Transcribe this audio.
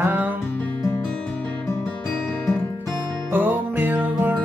Oh,